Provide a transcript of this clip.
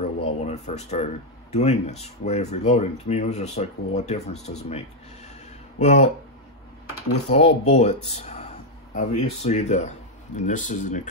Real well when I first started doing this way of reloading. To me, it was just like, well, what difference does it make? Well, with all bullets, obviously and this is an